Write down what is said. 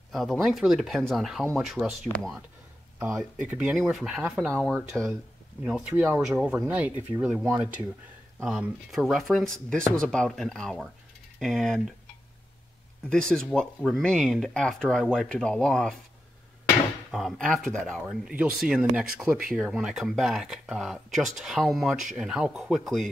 The length really depends on how much rust you want. It could be anywhere from half an hour to 3 hours or overnight if you really wanted to. For reference, this was about an hour, and this is what remained after I wiped it all off after that hour. And you'll see in the next clip here when I come back just how much and how quickly.